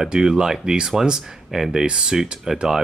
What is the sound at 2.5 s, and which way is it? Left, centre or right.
Speech, centre.